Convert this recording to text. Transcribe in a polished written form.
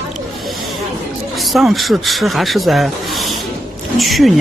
上次吃还是在去年。